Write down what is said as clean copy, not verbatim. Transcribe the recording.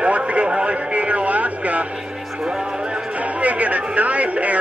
Wants to go heli skiing in Alaska. Taking a nice air.